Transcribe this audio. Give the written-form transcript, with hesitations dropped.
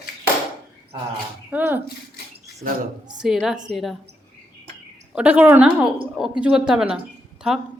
হ্যাঁ। দেখো। সেরা সেরা। ওটা করো না, ও কিছু করতে হবে না, থাক।